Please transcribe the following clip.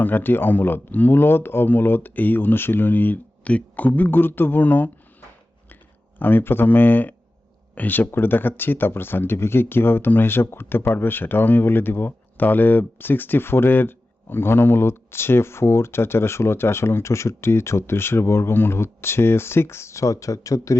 সংখ্যাটি অমূলদ। মূলদ অমূলদ এই অনুশীলনীটি খুবই গুরুত্বপূর্ণ। আমি প্রথমে হিসাব করে দেখাচ্ছি, তারপর সায়েন্টিফিকে কীভাবে তোমরা হিসাব করতে পারবে সেটাও আমি বলে দিব। তাহলে 64-এর ঘনমূল হচ্ছে 4, 4 4 16, 4 16 64, 36-এর বর্গমূল হচ্ছে 6, 6 6 36।